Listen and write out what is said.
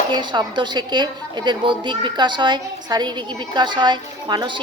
শব্দ শেখে, এদের বৌদ্ধিক বিকাশ হয়, শারীরিক বিকাশ হয়, মানসিক।